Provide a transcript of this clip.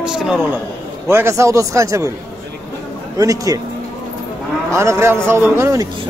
Kichkinaroqlar. Boyaga savdosi qancha bo'ldi? 12. Aniq real savdo bo'lgani 12.